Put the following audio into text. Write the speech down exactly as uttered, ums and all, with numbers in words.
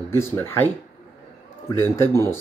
الجسم الحي ولإنتاج.